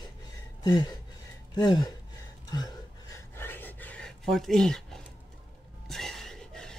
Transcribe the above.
10, 11, 12, 14.